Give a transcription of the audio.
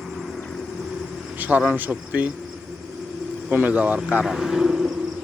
স্মরণ শক্তি কমে যাওয়ার কারণ।